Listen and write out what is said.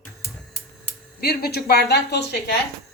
1,5 bardak toz şeker.